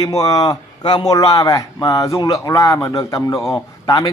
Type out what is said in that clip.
Mua loa về mà dung lượng loa mà được tầm độ 8 đến.